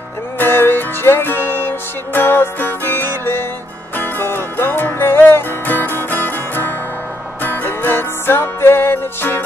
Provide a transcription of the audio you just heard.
And Mary Jane, she knows the feeling for lonely, and that's something that she